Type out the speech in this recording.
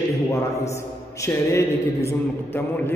اللي هو رئيسي، شارع اللي كيدوزو من قدامه.